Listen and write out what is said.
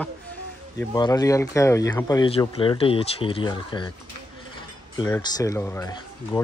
ये 12 रियाल का है। और यहाँ पर ये जो प्लेट है ये 6 रियाल का एक प्लेट सेल हो रहा है। गोल्ड।